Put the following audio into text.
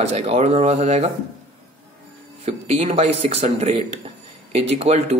आ जाएगा, और हमारे पास आ जाएगा 15/600 is equal to.